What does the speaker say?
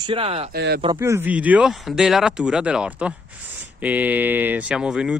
Uscirà proprio il video dell'aratura dell'orto e siamo venuti.